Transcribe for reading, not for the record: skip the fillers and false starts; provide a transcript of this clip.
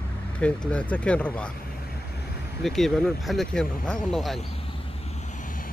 كاين ثلاثة، كاين ربعة، اللي كيبانوا بحال كاين ربعة والله أعلم.